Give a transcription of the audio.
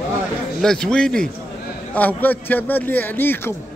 لا زوينين، هو الثمن اللي عليكم.